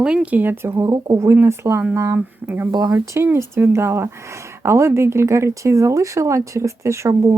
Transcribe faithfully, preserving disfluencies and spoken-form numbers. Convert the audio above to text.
Маленькі я цього року винесла на благочинність, віддала, але декілька речей залишила через те, що був.